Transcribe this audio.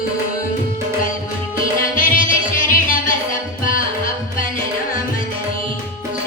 ಕಲಬುರ್ಗಿ ನಗರದ ಶರಣ ಬಸಪ್ಪ ಅಪ್ಪನ ನಾಮದಲ್ಲಿ.